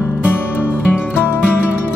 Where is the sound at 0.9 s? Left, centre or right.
Left.